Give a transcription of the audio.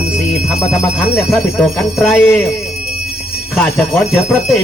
สี่พระธรรมขันธ์และพระปิฎกกันไตร ข้าจะขอเชิญพระเต